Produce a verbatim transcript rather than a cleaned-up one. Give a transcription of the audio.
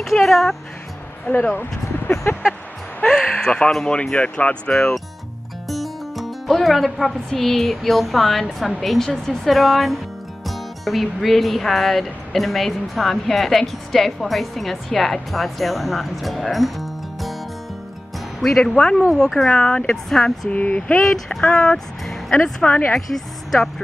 Cleared up a little. It's our final morning here at Clydesdale. All around the property, you'll find some benches to sit on. We really had an amazing time here. Thank you today for hosting us here at Clydesdale on Lions River. We did one more walk around. It's time to head out, and it's finally actually stopped.